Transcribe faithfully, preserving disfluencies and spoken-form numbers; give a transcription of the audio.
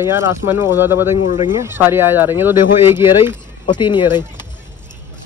यार आसमान में बहुत ज़्यादा पतंग उड़ रही हैं, सारी आ जा रही हैं। तो देखो एक ये रही और तीन ये रही।